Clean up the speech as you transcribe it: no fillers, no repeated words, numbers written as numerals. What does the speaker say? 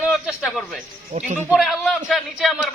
চেষ্টা করবে, কিন্তু উপরে আল্লাহ আছে, নিচে আমার।